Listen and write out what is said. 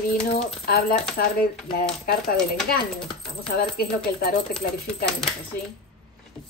Divino habla sobre la carta del engaño. Vamos a ver qué es lo que el tarot te clarifica en eso, ¿sí?